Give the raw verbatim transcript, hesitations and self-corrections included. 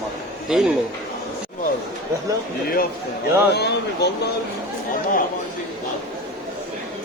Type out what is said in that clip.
Değil mi? İyi yaptın. Ya. Abi vallahi ama.